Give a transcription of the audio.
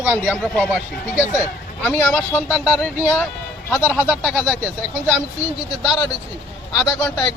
গান্ধী, আমরা প্রবাসী, ঠিক আছে। আমি আমার সন্তানটারে নিয়ে হাজার হাজার টাকা যাইতেছে। এখন যে আমি সিএনজিতে দাঁড়া রয়েছি আধা ঘন্টা 1।